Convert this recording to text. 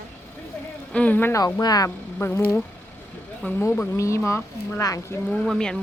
มันออกเมื่อเบิ่งหมู เบิ่งหมูเบิ่งหมีหมอเมื่อล้างขี้หมูเมื่อเมียน